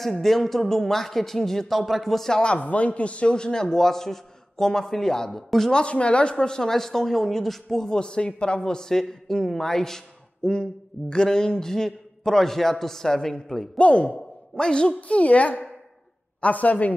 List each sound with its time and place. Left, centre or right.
0.0 s speech: centre
1.8 s speech: centre
2.6 s speech: left; by 5.4 s centre
5.7 s speech: left; by 10.0 s centre
10.4 s speech: left
13.7 s speech: left
15.0 s a woman's voice: left